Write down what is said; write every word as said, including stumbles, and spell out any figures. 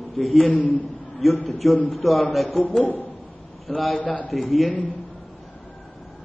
ទាហានយុទ្ធជនផ្ទាល់ដែលគប់នោះឆ្លើយដាក់ទាហាន។